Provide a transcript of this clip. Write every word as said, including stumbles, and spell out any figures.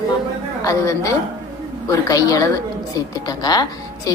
அது வந்து ஒரு கையளவு சேர்த்துட்டேங்க.